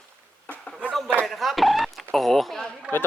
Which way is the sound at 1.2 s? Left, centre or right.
Centre.